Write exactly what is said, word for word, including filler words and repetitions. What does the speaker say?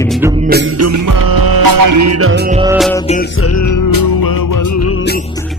என்றும் என்றும் மாறிடாத சர்வ வல்ல.